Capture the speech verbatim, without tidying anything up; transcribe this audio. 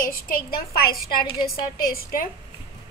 Test एकदम five star जैसा test है।